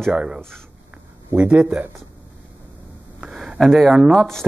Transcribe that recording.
Gyros. We did that. And they are not